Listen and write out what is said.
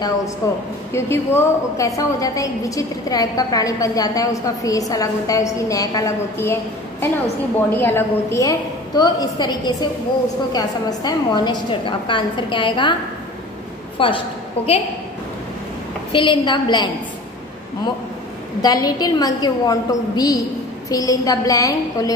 उसको, क्योंकि वो कैसा हो जाता है, एक विचित्र टाइप का प्राणी बन जाता है। उसका फेस अलग होता है, उसकी नेक अलग होती है, है ना, उसकी बॉडी अलग होती है। तो इस तरीके से वो उसको क्या समझता है, मॉनेस्टर। तो आपका आंसर क्या आएगा, first. Okay, fill in the blanks. The little monkey want to be, fill in the blank. तो।